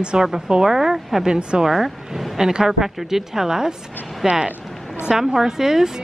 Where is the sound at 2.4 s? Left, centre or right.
Centre.